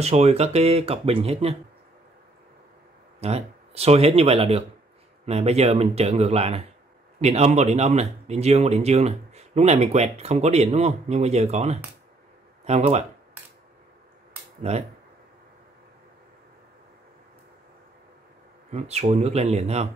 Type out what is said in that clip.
Sôi các cái cọc bình hết nhá. Đấy, sôi hết như vậy là được. Này, bây giờ mình trở ngược lại này. Điện âm vào điện âm này, điện dương vào điện dương này. Lúc này mình quẹt không có điện đúng không? Nhưng bây giờ có này. Thấy không các bạn? Đấy. Sôi nước lên liền thấy không?